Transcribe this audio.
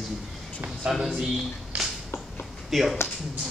1/3。对。